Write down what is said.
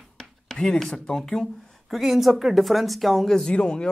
भी लिख सकता हूँ। क्यों? क्योंकि इन सब के डिफरेंस क्या होंगे, जीरो होंगे।